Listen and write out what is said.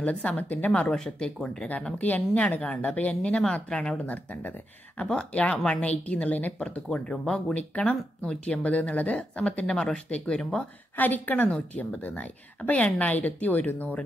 എന്നുള്ളത് സമത്തിന്റെ മറുവശത്തേക്ക് കൊണ്ടുവരിക. കാരണം നമുക്ക് എന്നാണ് കാണേണ്ടത്. അപ്പോൾ എന്നിനെ മാത്രമാണ് അവിടെ നിർത്തേണ്ടത്. അപ്പോൾ ആ 180 എന്നുള്ളതിനെ ഇപ്പുറത്തേക്ക് കൊണ്ടുവരുമ്പോൾ ഗുണിക്കണം 180 എന്നുള്ളത് സമത്തിന്റെ മറുവശത്തേക്ക് വരുമ്പോൾ ഹരിക്കണം 180 എന്നായി. അപ്പോൾ 8100.